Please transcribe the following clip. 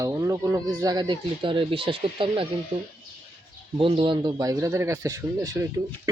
অন্য কোনো কিছু জায়গায় দেখলে তো আর বিশ্বাস করতাম না, কিন্তু বন্ধু বান্ধব ভাই ব্রাদারের কাছে শুনলে শুনে একটু।